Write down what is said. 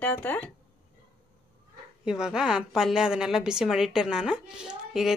ಆತ. ಇವಾಗ ಪಲ್ಯ ಅದನ್ನೆಲ್ಲ ಬಿಸಿ ಮಾಡಿಟ್ಟೆ ನಾನು. ಈಗ.